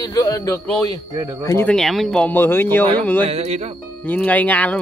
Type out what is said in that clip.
Được rồi. Hình như thằng em mình bỏ mỡ hơi nhiều nhá mọi người. Nhìn ngây ngà luôn.